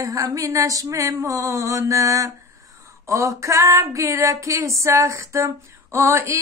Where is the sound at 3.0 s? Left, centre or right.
Right.